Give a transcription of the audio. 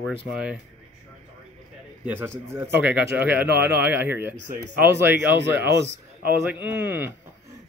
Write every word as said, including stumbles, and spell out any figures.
Where's my? Yes, that's, that's Okay, gotcha. Okay, no, I know, I, I hear you. I was like, I was like, I was, I was like, mm.